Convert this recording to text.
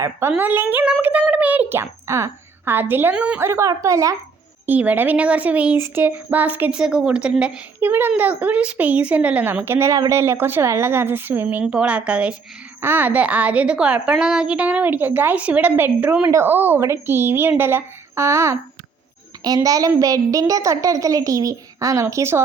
കുഴപ്പമൊന്നുമില്ലെങ്കിൽ നമുക്കിതങ്ങോട്ട് മേടിക്കാം. അതിലൊന്നും ഒരു കുഴപ്പമില്ല. ഇവിടെ പിന്നെ കുറച്ച് വേസ്റ്റ് ബാസ്ക്കറ്റ്സ് ഒക്കെ കൊടുത്തിട്ടുണ്ട്. ഇവിടെ എന്താ, ഇവിടെ ഒരു സ്പേസ് ഉണ്ടല്ലോ. നമുക്കെന്തായാലും അവിടെ അല്ലേ കുറച്ച് വെള്ളം കാത്ത് സ്വിമ്മിങ് പൂളാക്കാം ഗൈസ്. അത് ആദ്യം ഇത് കുഴപ്പമുണ്ടോ നോക്കിയിട്ട് അങ്ങനെ മേടിക്കാം ഗൈസ്. ഇവിടെ ബെഡ്റൂം ഉണ്ട്. ഓ, ഇവിടെ TV ഉണ്ടല്ലോ. എന്തായാലും ബെഡിന്റെ തൊട്ടടുത്തല്ലേ TV. നമുക്ക് ഈ